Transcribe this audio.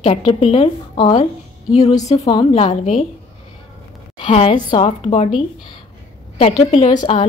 Caterpillar or eruciform larvae has soft body. Caterpillars are